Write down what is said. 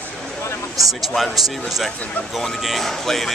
Six wide receivers that can go in the game and play at